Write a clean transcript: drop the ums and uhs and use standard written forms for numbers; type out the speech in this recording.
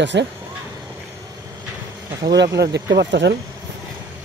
আছে, আশা করি আপনারা দেখতে পারতেছেন।